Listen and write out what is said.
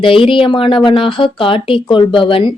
தைரியமானவனாக காட்டிக் கொள்பவன்.